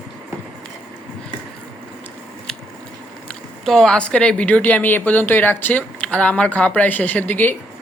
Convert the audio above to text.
তো আজকের এই ভিডিওটি আমি এ পর্যন্তই রাখছি, আর আমার খাওয়া প্রায় শেষের দিকেই।